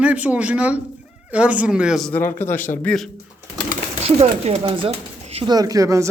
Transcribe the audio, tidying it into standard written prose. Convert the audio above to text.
Hepsi orijinal Erzurum beyazıdır arkadaşlar. Bir. Şu da erkeğe benzer. Şu da erkeğe benzer.